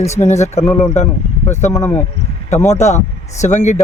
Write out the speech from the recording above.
Sales manager కర్నూలులో ఉంటాను. ప్రస్తుతం మనము టమోటా శివంగి.